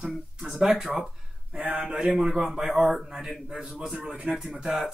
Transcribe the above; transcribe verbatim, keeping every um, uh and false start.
As a backdrop, and I didn't want to go out and buy art, and I didn't, I wasn't really connecting with that.